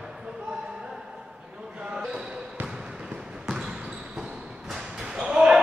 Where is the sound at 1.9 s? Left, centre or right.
Centre.